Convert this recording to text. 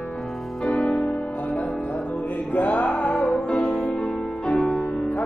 あなたの笑顔に。